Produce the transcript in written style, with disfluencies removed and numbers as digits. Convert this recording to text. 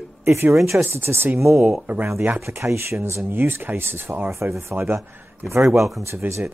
If you're interested to see more around the applications and use cases for RF over fiber, you're very welcome to visit